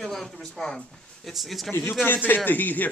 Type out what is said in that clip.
Allowed to respond. It's completely If you can't take the heat here.